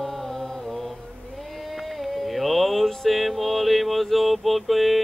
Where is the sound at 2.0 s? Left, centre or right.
Centre.